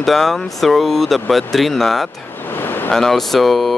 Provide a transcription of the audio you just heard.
Down through the Badrinath and also